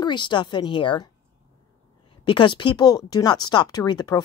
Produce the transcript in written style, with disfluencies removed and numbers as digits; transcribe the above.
Stuff in here because people do not stop to read the profile.